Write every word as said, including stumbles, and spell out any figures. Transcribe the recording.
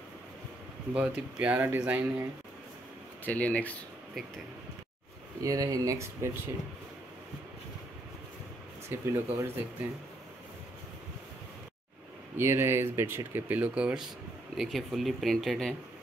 बहुत ही प्यारा डिज़ाइन है। चलिए नेक्स्ट देखते हैं। ये रही नेक्स्ट बेडशीट, इसके पिलो कवर्स देखते हैं। ये रहे इस बेडशीट के पिलो कवर्स, देखिए फुल्ली प्रिंटेड है।